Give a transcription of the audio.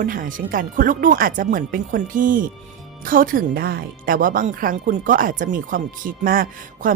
หาเช่นกัน คุณลูกดวงอาจจะเหมือนเป็นคนที่ เข้าถึงได้ แต่ว่าบางครั้งคุณก็อาจจะมีความคิดมากความ